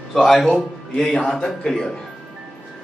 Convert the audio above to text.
So I hope ये यहां तक क्लियर है।